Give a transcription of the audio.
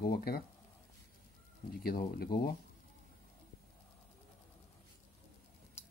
جوه كده، دي كده اهو لجوه.